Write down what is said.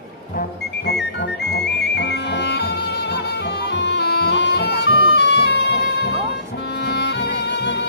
(no speech)